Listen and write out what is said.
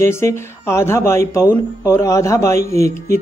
जैसे आधा बाई पौन और आधा बाई एक।